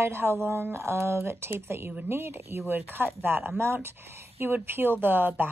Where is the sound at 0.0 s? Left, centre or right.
Right.